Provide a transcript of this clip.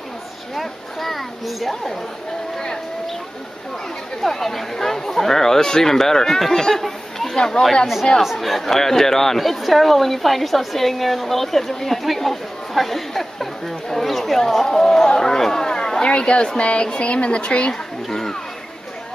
He does. All right, well, this is even better. He's gonna roll down the hill. I got dead on. It's terrible when you find yourself standing there and the little kids are behind you. Oh, sorry. I just feel awful. There he goes, Meg. See him in the tree? Mm-hmm.